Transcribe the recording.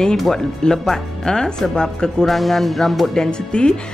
Ini buat lebat sebab kekurangan rambut density.